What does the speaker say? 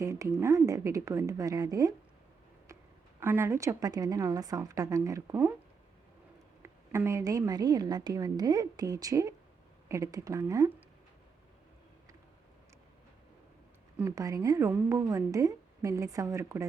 சேர்த்திங்கன்னா அந்த வெடிப்பு வந்து வராது. ஆனாலும் சப்பாத்தி வந்து நல்லா சாஃப்டாக தாங்க இருக்கும். நம்ம இதே மாதிரி எல்லாத்தையும் வந்து தேய்ச்சி எடுத்துக்கலாங்க. இங்கே பாருங்கள், ரொம்ப வந்து மெல்லிசாகவும் இருக்கக்கூடாது.